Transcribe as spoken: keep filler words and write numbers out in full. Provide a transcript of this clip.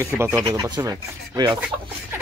Chyba zrobię, zobaczymy. Wyjazd.